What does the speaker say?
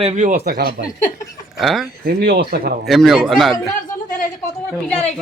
এমনি অবস্থা খারাপ ভাই। হ্যাঁ, এমনি অবস্থা খারাপ। এমনি না। ওনার জন্য দেখেন এই যে কত বড় পিলার।